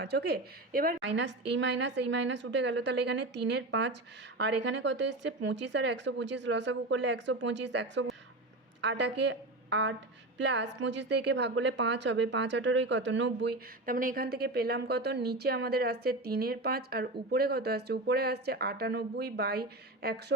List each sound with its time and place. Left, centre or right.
0.0 s a woman's voice: right